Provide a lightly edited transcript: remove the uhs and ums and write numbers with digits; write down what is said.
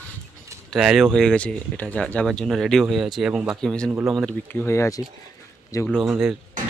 ট্রায়ালও হয়ে গেছে, এটা যাবার জন্য রেডিও হয়ে আছে। এবং বাকি মেশিনগুলো আমাদের বিক্রি হয়ে আছে, যেগুলো আমাদের।